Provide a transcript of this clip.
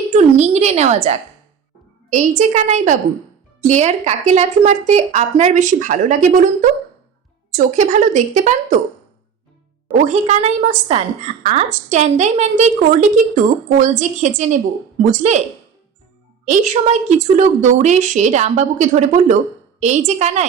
একটু নিংড়ে নেওয়া যাক। এই যে কানাইবাবু, প্লেয়ার কাকে লাথি মারতে আপনার বেশি ভালো লাগে বলুন তো? চোখে ভালো দেখতে পান তো? ওহে কানাই মস্তান, আজ ট্যান্ডাই ম্যান্ডাই করলে কিন্তু কলজে খেচে নেব, বুঝলে? এই সময় কিছু লোক দৌড়ে এসে রামবাবুকে ধরে বলল, এই যে কানাই।